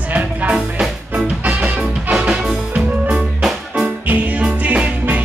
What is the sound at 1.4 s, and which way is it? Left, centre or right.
Music, right.